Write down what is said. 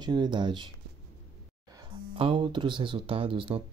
Continuidade. Há outros resultados